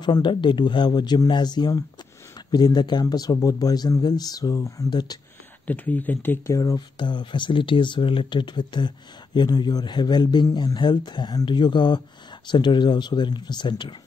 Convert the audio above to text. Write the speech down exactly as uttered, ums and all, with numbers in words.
From that, they do have a gymnasium within the campus for both boys and girls, so that that way you can take care of the facilities related with the, you know your well-being and health. And yoga center is also there in the center.